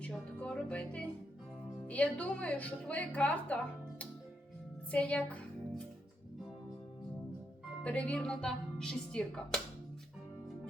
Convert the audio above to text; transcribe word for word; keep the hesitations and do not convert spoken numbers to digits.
Чого такого робити? І я думаю, що твоя карта — це як перевірнута шестірка.